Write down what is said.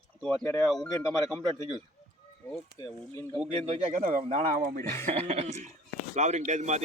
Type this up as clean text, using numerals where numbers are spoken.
તો અત્યારે ઉગીને તમારે કમ્પ્લીટ થઈ ગયું છે. ઓકે, ઉગીન. ઉગીને તો ક્યાં કહેતો દાણા આવવા માંડ્યા ફ્લાવરિંગ સ્ટેજમાં.